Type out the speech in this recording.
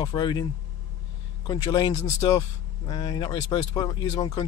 Off-roading, country lanes and stuff. You're not really supposed to use them on country.